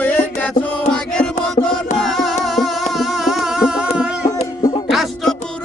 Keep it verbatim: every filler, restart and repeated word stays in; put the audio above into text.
হয়ে গেছো আগের মতো নাই। কাষ্টপুর।